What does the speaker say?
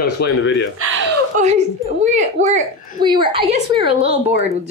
Explain the video. I guess we were a little bored with